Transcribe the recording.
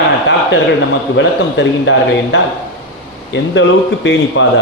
டாக்டர்கள் நமக்கு விளக்கம் தருகின்றார்கள் என்றால் எந்த அளவுக்கு பேணி.